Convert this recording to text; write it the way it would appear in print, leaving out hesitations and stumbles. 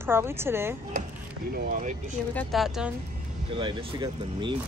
Probably today. You know I like this. Yeah, we got that done. Cause like this shit got the mean.